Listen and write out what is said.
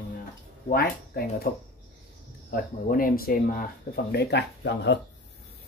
Quái cây nghệ thuật. Rồi mời quý anh em xem cái phần đế cây gần hơn.